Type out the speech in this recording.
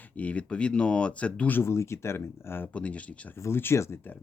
І відповідно це дуже великий термін по нинішніх часах, величезний термін.